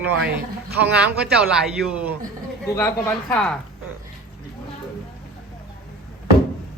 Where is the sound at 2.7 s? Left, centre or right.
Centre.